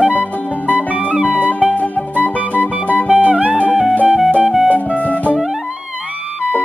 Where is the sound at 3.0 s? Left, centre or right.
Right.